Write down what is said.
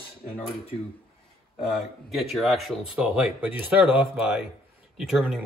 In order to get your actual install height. But you start off by determining